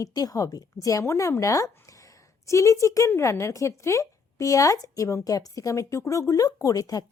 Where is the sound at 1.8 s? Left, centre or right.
Left.